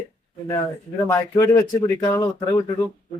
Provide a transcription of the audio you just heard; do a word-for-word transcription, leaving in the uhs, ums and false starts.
പിന്നെ ഇവരെ മയക്കുവെടി വെച്ച് പിടിക്കാനുള്ള ഉത്തരവ് ഇട്ടിട്ടും.